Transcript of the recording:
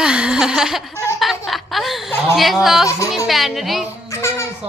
ये सॉक्स नहीं पहन रही।